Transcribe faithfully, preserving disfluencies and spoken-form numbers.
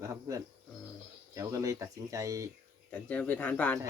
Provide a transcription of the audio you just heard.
นะครับเพื่อน เออ แจ๋วก็เลยตัดสินใจ แต่จะเป็นทหารพราน